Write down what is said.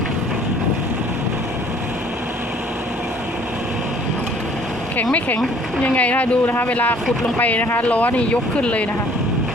แข็งไม่แข็งยังไงนะคะดูนะคะ เวลาขุดลงไปนะคะล้อนี่ยกขึ้นเลยนะคะ